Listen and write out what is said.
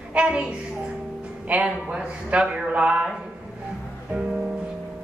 And east and west of your life.